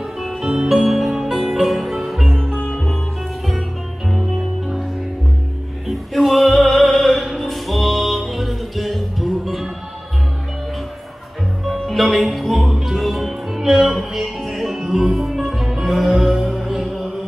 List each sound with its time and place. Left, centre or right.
0.2 s music: centre
0.5 s music: centre
2.6 s music: centre
5.9 s music: centre
11.6 s music: centre